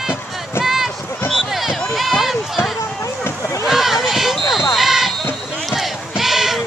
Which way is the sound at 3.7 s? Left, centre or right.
Centre.